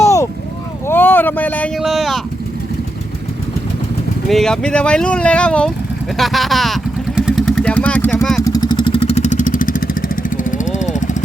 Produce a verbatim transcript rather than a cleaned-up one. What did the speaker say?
โอ้ทำไมแรงยังเลยอ่ะ นี่ครับ มีแต่วัยรุ่นเลยครับผม แจ่มมากแจ่มมาก โอ้